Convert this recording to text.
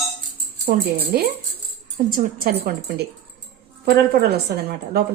Fold చేయండి. కొంచెం చలికొండి పిండి పొరలు పొరలు వస్తుంది అనమాట. లోపల.